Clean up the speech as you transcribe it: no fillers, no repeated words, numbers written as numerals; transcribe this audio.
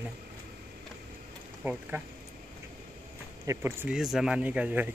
Fort का। ये Portuguese ज़माने का जो है।